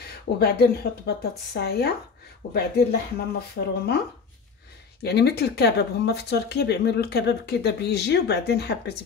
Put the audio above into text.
وبعدين نحط بطاطسايه، وبعدين لحمه مفرومه، يعني مثل الكباب. هما في تركيا بيعملوا الكباب كده بيجي، وبعدين حبه.